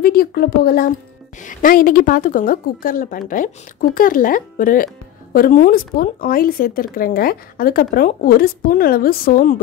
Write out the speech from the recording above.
வீடியோக்குள்ளே போகலாம். நான் இன்றைக்கி பார்த்துக்கோங்க குக்கரில் பண்ணுறேன். குக்கரில் ஒரு 3 ஸ்பூன் ஆயில் சேர்த்துருக்குறேங்க. அதுக்கப்புறம் 1 ஸ்பூன் அளவு சோம்பு.